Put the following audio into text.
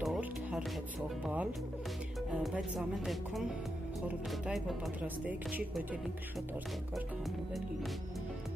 Տորթ, հարբեցող բալ, բայց ամեն դեպքում խորհուրդ կտայի, որ պատրաստեիք չիր, որովհետև ինքը շատ արտակարգ համով է լինում։